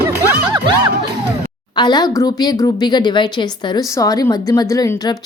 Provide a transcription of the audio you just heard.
అలా group A, group బిగా divide చేస్తారు. Sorry, మధ్య మధ్యలో ఇంటరప్ట్.